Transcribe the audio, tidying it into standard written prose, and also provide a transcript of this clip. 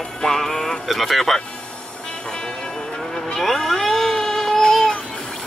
That's my favorite part.